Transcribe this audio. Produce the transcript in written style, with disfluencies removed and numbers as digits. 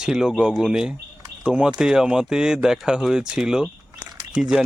ছিল গগনে, তোমাতে আমাতে দেখা হয়েছিল কি জানি।